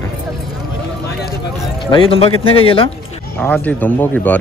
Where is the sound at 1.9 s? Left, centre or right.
Centre.